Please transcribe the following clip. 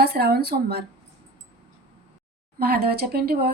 श्रावण सोमवार. महादेवाच्या पिंडीवर.